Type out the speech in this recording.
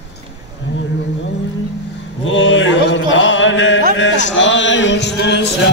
Во Иордане крещающуся.